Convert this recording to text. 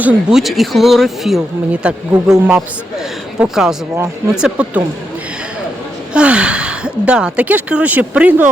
Должен бути і хлорофіл, мені так Google Maps показував. Ну, це потім. Ах, да, таке ж, коротше, пригнула.